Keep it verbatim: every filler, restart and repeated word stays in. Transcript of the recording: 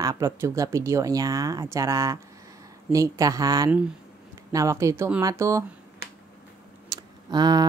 Upload juga videonya acara nikahan. Nah, waktu itu emak tuh uh,